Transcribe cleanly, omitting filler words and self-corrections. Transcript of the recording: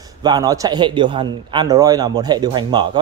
Và nó chạy hệ điều hành Android, là một hệ điều hành mở các.